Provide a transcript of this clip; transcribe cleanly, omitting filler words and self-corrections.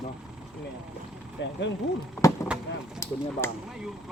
เนาะ แม่แต่เครื่องพูด ตัวเนี้ยบาง